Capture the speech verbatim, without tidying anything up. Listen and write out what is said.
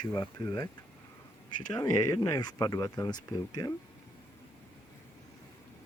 Siła pyłek. Przy czym nie, jedna już wpadła tam z pyłkiem.